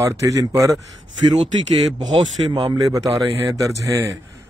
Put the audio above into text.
थे, जिन पर फिरौती के बहुत से मामले बता रहे हैं दर्ज हैं।